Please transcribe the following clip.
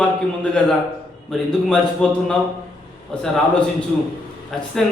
వాక్యం ఉంది కదా, మరి ఎందుకు మర్చిపోతున్నావు? ఒకసారి ఆలోచించు. ఖచ్చితంగా.